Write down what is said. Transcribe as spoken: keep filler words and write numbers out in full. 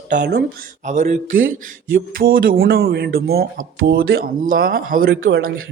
ாலும் அவருக்கு எப்போது உணவு வேண்டுமோ அப்போது அல்லாஹ் அவருக்கு வழங்குகின்றான்.